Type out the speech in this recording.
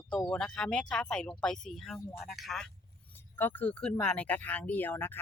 โตนะคะ แม่ค้าใส่ลงไป4-5หัวนะคะ ก็คือขึ้นมาในกระถางเดียวนะคะ